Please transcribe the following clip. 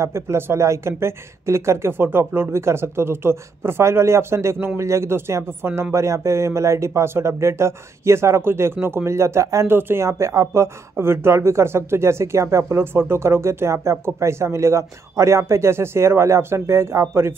पे प्लस वाले आइकन पे क्लिक करके फोटो अपलोड भी कर सकते हो दोस्तों। प्रोफाइल वाली ऑप्शन देखने को मिल जाएगी दोस्तों। यहाँ पे फ़ोन नंबर, यहाँ पे email ID, password update, ये सारा कुछ देखने को मिल जाता है। एंड दोस्तों यहाँ पे आप विड्रॉल भी कर सकते हो, जैसे कि यहाँ पे अपलोड फोटो करोगे तो यहाँ पे आपको पैसा मिलेगा। और यहाँ पे जैसे शेयर वाले ऑप्शन पे आप।